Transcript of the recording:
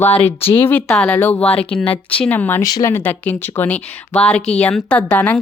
వారి జీవితాలలో వారికి నచ్చిన మనుషులను దక్కించుకొని వారికి ఎంత ధనం.